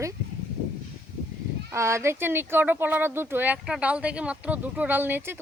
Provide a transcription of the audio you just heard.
দেখছেন ইকুয়াডর পলারা দুটো, একটা ডাল থেকে মাত্র দুটো ডাল নিয়েছে। তো।